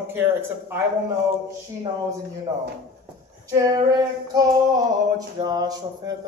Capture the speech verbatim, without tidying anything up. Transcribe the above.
Care except I will know, she knows, and you know. Jericho, Joshua fit.